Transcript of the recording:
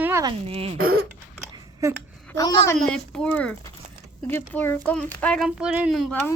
악마 같네. 악마 같네, 뿔. 여기 뿔, 빨간 뿔 있는 거.